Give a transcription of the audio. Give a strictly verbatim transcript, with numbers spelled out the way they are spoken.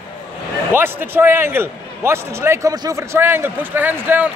Watch the triangle. Watch the leg coming through for the triangle. Push the hands down.